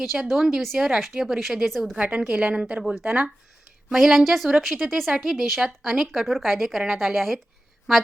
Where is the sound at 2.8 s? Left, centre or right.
Centre.